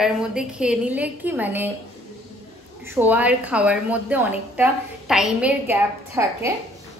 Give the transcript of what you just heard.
মধ্যে খেয়ে নিলে কি মানে শোয়ার খাওয়ার মধ্যে অনেকটা টাইমের গ্যাপ থাকে।